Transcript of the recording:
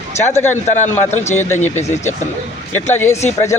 చేతకానితనాన్ని మాత్రం చేయొద్దని చెప్పేసి చెప్తున్నాం. ఇట్లా చేసి ప్రజల.